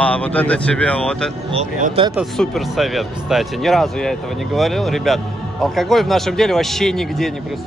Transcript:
А вот это тебе, вот это супер совет, кстати. Ни разу я этого не говорил, ребят. Алкоголь в нашем деле вообще нигде не присутствует.